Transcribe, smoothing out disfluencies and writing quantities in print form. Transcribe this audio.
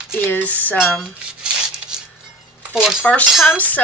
is for first-time